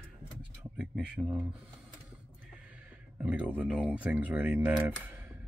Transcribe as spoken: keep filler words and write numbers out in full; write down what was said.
Let's pop the ignition on. And we got all the normal things really, nav.